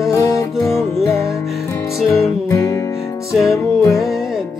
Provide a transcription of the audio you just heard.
Don't lie to me, tell me where.